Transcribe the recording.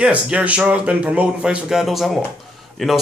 Yes, Gary Shaw's been promoting fights for God knows how long. You know.